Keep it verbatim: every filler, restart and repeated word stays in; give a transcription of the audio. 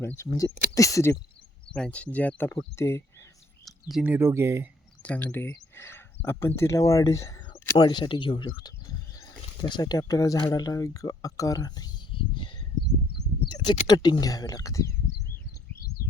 Branch म्हणजे तिसरी branch जी आता फुटते, जी निरोगी आहे, चांगली आहे, आपण तिला वाढी वाढीसाठी घेऊ शकतो. त्यासाठी आपल्याला झाडाला एक आकार आणि त्याचे कटिंग घ्यावे लागते.